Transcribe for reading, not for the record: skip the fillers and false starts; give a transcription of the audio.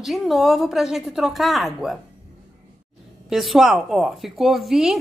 De novo pra gente trocar água. Pessoal, ó, ficou 20.